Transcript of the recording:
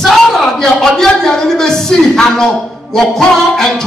Sarah deɛ ɔde aduane no bɛsii ha no, wɔkɔ.